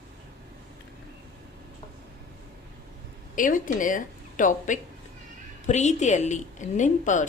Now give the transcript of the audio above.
ಇವತ್ತಿನ ಟಾಪಿಕ್ ಪ್ರೀತಿಯಲ್ಲಿ ನಿಮ್ಮ.